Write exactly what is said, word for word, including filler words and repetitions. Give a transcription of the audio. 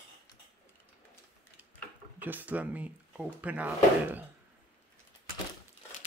Just let me open up the